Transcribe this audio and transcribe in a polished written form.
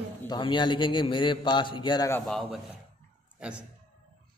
तो हम यहाँ लिखेंगे मेरे पास 11 का भाव बचा, ऐसे।